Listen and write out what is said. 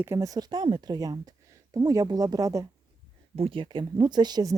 Якими сортами троянд, тому я була б рада будь-яким. Ну, це ще з